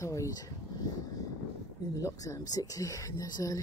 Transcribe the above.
In the lockdown, particularly in those early